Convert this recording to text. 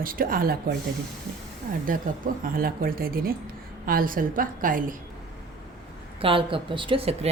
ಅಷ್ಟು ಹಾಲು ಹಾಕ್ಕೊಳ್ತಾಯಿದ್ದೀನಿ. ಅರ್ಧ ಕಪ್ಪು ಹಾಲು ಹಾಕ್ಕೊಳ್ತಾಯಿದ್ದೀನಿ. ಹಾಲು ಸ್ವಲ್ಪ ಕಾಯಲಿ. ಕಾಲು ಕಪ್ಪಷ್ಟು ಸಕ್ಕರೆ.